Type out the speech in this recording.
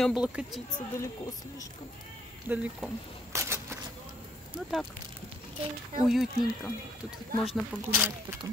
Облокотиться далеко слишком. Далеко. Ну так, уютненько. Тут вот можно погулять потом.